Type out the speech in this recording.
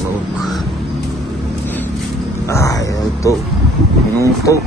Louco. Ai, eu não tô.